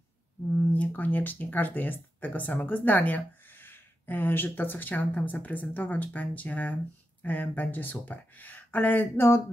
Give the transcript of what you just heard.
Niekoniecznie każdy jest tego samego zdania, że to, co chciałam tam zaprezentować, będzie super. Ale no,